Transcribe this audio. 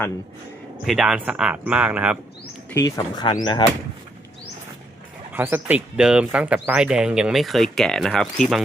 เพดานสะอาดมากนะครับ ที่สำคัญนะครับ พลาสติกเดิมตั้งแต่ป้ายแดงยังไม่เคยแกะนะครับ ที่บาง